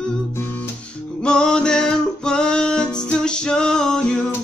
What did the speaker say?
More than words to show you.